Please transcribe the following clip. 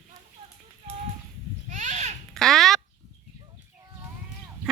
ครับ